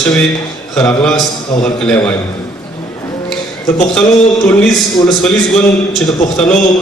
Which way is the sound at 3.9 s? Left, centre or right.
Centre.